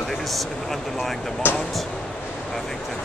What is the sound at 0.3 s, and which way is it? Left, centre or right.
Speech, centre.